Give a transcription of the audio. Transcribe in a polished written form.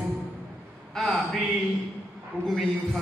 A bere yi ogu me nyimfa.